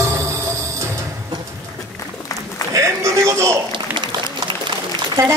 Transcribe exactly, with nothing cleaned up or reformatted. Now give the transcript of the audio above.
演武見事。ただ。